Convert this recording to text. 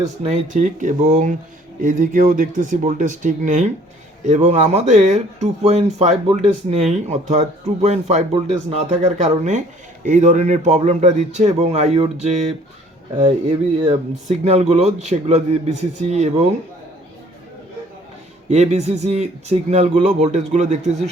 নেই ঠিক, এবং এদিকেও দেখতেছি ভোল্টেজ ঠিক নেই, এবং আমাদের 2.5 ভোল্টেজ নেই, অর্থাৎ 2.5 ভোল্টেজ না থাকার কারণে এই ধরনের প্রবলেমটা দিচ্ছে। এবং আইওর যে এবি সিগন্যালগুলো সেগুলো বিসিসি এবং এবিসিসি সিগন্যালগুলো ভোল্টেজগুলো দেখতেছি।